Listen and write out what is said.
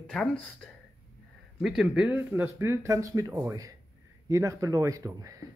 Tanzt mit dem Bild und das Bild tanzt mit euch, je nach Beleuchtung.